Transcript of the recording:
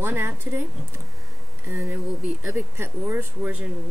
One app today, and it will be Epic Pet Wars version.